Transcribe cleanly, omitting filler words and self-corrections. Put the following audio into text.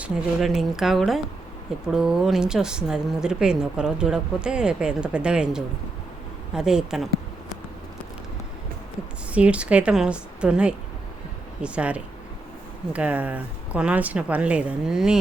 చూడండి, ఇంకా కూడా ఎప్పుడో నుంచి వస్తుంది. అది ముదిరిపోయింది. ఒకరోజు చూడకపోతే ఎంత పెద్దగా అయింది చూడు. అదే ఇత్తనం. సీడ్స్కి అయితే మస్తున్నాయి ఈసారి. ఇంకా కొనాల్సిన పని లేదు, అన్నీ.